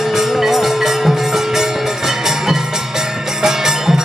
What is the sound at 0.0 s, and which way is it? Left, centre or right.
Music, centre.